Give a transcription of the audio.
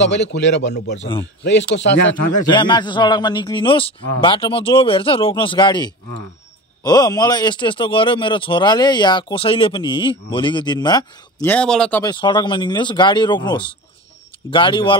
तपाईँले खुलेर भन्नुपर्छ। र यसको साथ यहाँ माथि सडकमा निक्लिनुहोस्, बाटोमा जो भेट्छ रोक्नुहोस् गाडी। हो, मलाई यस्तो यस्तो गर्यो मेरो छोराले या कसैले पनि भोलिको दिनमा, यहाँबाट तपाईँ सडकमा निक्लिनुहोस्, गाडी रोक्नुहोस्, गाडीवाला।